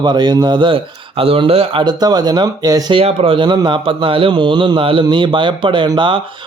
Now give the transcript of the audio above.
പറയുന്നത്. അതുകൊണ്ട് അടുത്ത വചനം യെശയ്യാ പ്രവചനം 44:3-4, നീ ഭയപ്പെടേണ്ട.